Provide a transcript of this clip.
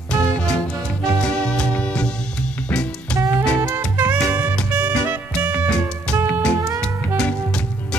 (no speech)